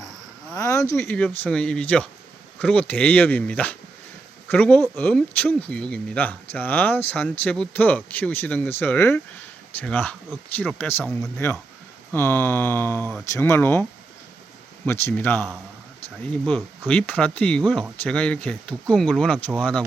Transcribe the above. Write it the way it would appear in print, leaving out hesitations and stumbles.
아주 입엽성의 잎이죠. 그리고 대엽입니다. 그리고 엄청 후육입니다. 자, 산채부터 키우시던 것을 제가 억지로 뺏어온 건데요. 정말로 멋집니다. 자, 이게 뭐 거의 플라스틱이고요. 제가 이렇게 두꺼운 걸 워낙 좋아하다.